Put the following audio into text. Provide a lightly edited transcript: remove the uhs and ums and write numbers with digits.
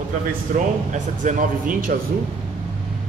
Outra V-Strom, essa 1920 azul.